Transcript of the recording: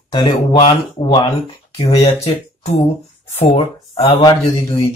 তাহলে 1 1 কি হয়ে যাচ্ছে 2 4, আবার যদি 2।